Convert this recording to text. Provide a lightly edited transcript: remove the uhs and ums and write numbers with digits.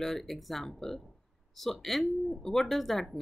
Example. So in what does that mean?